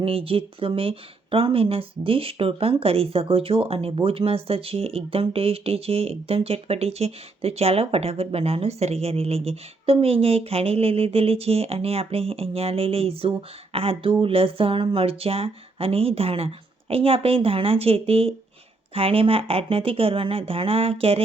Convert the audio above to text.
જે તમે 3 મહિના સુધી સ્ટોર પણ કરી શકો છો અને બહુ જ મસ્ત છે, એકદમ ટેસ્ટી છે, એકદમ ચટપટી છે. તો ચાલો ફટાફટ બનાવવાનું શરૂ કરી લઈએ. તો મેં અહીંયા એક ખાણી લઈ લીધેલી છે અને આપણે અહીંયા લઈ લઈશું આદું, લસણ, મરચાં અને ધાણા. અહીંયા આપણે ધાણા છે તે ખાણીમાં એડ નથી કરવાના. ધાણા ક્યારે